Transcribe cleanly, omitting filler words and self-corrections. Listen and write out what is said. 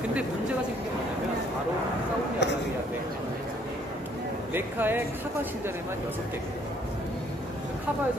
근데 문제가 생긴 게 뭐냐면 바로 사우디아라비아 메카의 카바 신전에만 6개. 카바에서.